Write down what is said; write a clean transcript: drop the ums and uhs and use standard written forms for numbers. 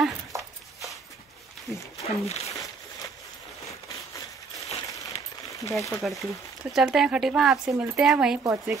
Bag पकड़ती हूँ। तो चलते हैं खटीमा, आपसे मिलते हैं वहीं पहुँचने।